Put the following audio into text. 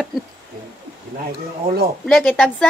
Kinain ko yung ulo. Ble, kay tagsa.